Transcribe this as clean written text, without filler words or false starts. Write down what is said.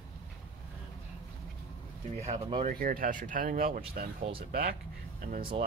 And do we have a motor here attached to a timing belt, which then pulls it back, and there's the